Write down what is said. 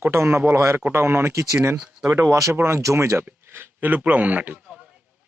কোটা ওড়না বলা হয়, আর কোটা ওড়না অনেকেই চিনেন, তবে এটা ওয়াশের পর অনেক জমে যাবে। এগুলো পুরো ওড়নাটি।